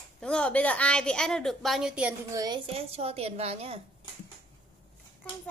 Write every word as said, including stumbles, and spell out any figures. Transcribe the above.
Đúng rồi, bây giờ ai vẽ nó được bao nhiêu tiền thì người ấy sẽ cho tiền vào nhá. Con.